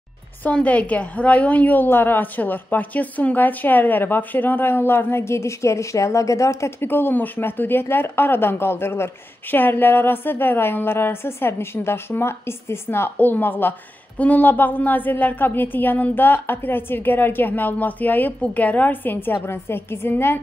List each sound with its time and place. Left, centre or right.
0.4 s speech: centre; by 6.9 s left
6.9 s speech: left